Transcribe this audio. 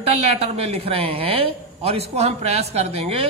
Letter में लिख रहे हैं और इसको हम प्रेस कर देंगे।